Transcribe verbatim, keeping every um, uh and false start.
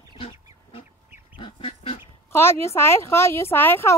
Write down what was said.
คอกอยู่ไสคอกอยู่ไสเข้า